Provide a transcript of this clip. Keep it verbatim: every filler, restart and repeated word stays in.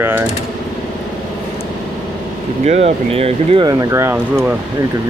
Guy. You can get it up in the air. You can do it in the ground. It's a little inconvenient.